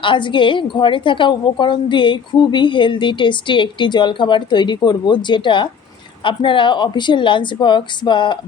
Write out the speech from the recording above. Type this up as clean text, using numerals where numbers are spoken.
আজকে ঘরে থাকা উপকরণ দিয়েই খুবই হেলদি টেস্টি একটি জলখাবার তৈরি করব, যেটা আপনারা অফিসের লাঞ্চ বক্স বা